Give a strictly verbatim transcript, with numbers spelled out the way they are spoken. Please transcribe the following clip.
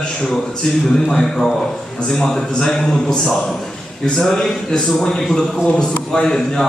Що ці люди не мають права займати займану посаду. І взагалі е, сьогодні податкова виступає для